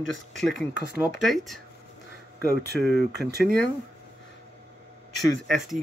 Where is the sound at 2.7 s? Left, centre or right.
Centre.